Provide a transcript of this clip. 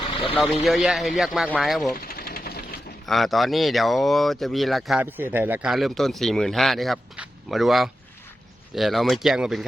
รถเรามีเยอะแยะให้เรียกมากมายครับผม ตอนนี้เดี๋ยวจะมีราคาพิเศษให้ราคาเริ่มต้น 45,000นะครับ มาดูเอา แต่เราไม่แจ้งว่าเป็น